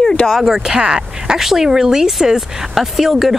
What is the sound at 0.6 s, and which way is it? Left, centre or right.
Speech, right.